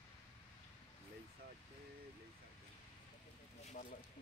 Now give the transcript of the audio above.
លេងសើចពេកលេងសើច។ បាត់ឡើយ។